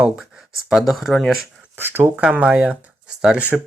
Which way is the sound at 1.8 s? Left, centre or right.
Right.